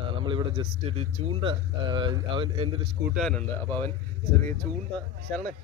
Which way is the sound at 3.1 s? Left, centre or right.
Centre.